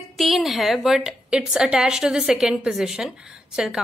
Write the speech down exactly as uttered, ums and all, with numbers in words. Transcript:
तीन है, but it's attached to the second position. So.